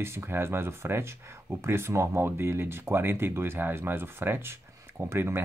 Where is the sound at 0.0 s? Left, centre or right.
Right.